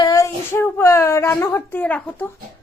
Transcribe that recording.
ইসের উপর রান্নাঘর দিয়ে রাখো তো।